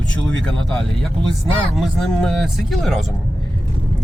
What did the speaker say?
Чоловіка Наталії, я колись знав, ми з ним сиділи разом.